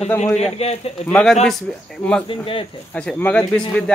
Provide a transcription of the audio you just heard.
खत्म हो गया। गए थे, मगध विश्व दिन गए थे। अच्छा, मगध विश्वविद्यालय।